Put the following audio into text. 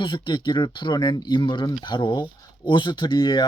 수수께끼를 풀어낸 인물은 바로 오스트리아